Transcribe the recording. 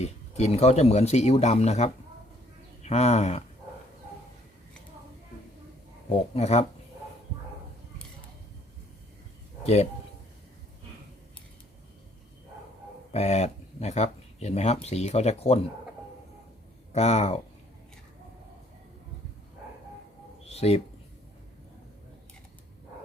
กลิ่นเขาจะเหมือนซีอิ๊วดำนะครับ 5 6นะครับ 7 8นะครับ เห็นไหมครับ สีเขาจะข้น 9 10